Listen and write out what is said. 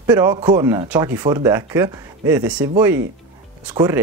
Però con Chucky 4 Deck, vedete, se voi scorrete,